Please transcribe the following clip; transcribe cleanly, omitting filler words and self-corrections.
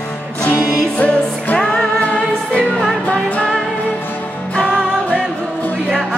Jesus Christ, you are my life. Alleluia.